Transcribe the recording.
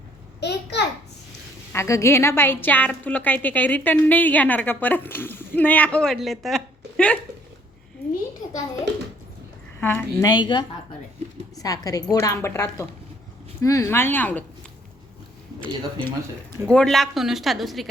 एकच. अगं घे ना बाई चार, तुला काय ते काही रिटर्न नाही घेणार का परत नाही आवडले तर? मीठ आहे का हे? हा, नाही ग. साखर आहे. साखर आहे, गोड आंबट राहतो. मला नाही आवडत. ये तर फेमस आहे. गोड लागतो नुसता, दुसरी.